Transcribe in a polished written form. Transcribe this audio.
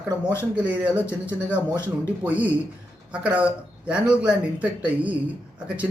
అక్కడ మోషన్కి వెళ్ళే ఏరియాలో చిన్న చిన్నగా మోషన్ ఉండిపోయి అక్కడ anal gland infect అయ్యి అక్కడ చిన్న